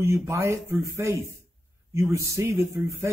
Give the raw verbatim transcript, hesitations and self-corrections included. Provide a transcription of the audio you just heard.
You buy it through faith. You receive it through faith.